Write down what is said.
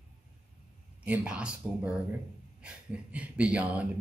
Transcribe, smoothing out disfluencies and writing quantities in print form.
Impossible Burger, Beyond.